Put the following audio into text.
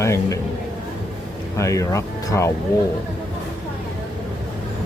แห่งหนึ่ง ไทยรักทาวเวอร์